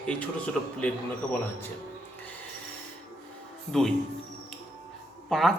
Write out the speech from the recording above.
এই ছোট ছোট প্লেটগুলোকে বলা হচ্ছে। 2, 5।